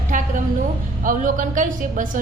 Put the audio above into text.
છઠ્ઠા ક્રમનું અવલોકન કયું છે? 200.